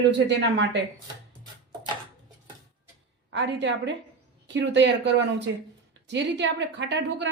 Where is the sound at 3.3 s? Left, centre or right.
Right.